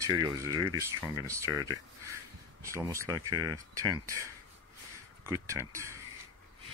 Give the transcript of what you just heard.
Material is really strong and sturdy. It's almost like a tent, good tent.